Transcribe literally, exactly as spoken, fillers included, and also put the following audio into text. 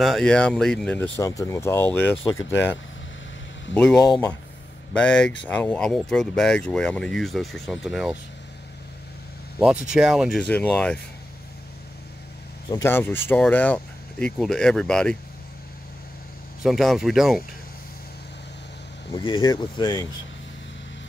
Uh, yeah, I'm leading into something with all this. Look at that. Blew all my bags. I don't, I won't throw the bags away. I'm gonna use those for something else. Lots of challenges in life. Sometimes we start out equal to everybody. Sometimes we don't. And we get hit with things.